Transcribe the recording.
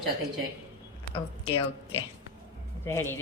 થઈ જાય. Okay, ready.